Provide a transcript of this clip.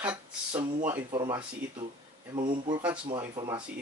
Semua informasi itu, ya, mengumpulkan semua informasi.